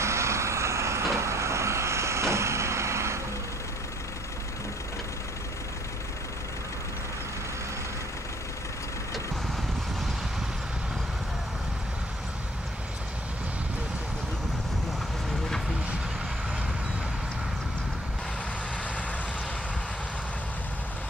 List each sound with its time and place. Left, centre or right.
0.0 s vehicle: right